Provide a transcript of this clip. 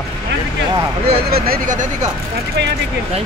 हाँ। अरे नहीं दिखा, नहीं दिखा। कार्तिक भाई यहाँ देखिए।